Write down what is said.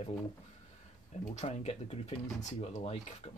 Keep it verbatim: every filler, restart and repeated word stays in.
And we'll try and get the groupings and see what they're like. I've got